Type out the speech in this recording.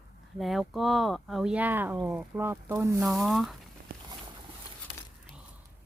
แล้วก็เอาหญ้าออกรอบต้นเนาะ